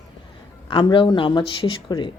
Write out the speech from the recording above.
আমরাও নামাজ শেষ করে।